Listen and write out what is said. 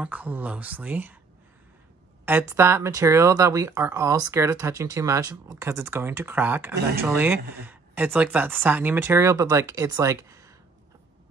Closely. It's that material that we are all scared of touching too much because it's going to crack eventually. It's like that satiny material, but like it's like